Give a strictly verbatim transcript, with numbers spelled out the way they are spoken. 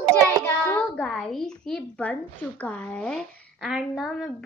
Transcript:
जाएगा। तो गाइस ये बन चुका है एंड ना मैं।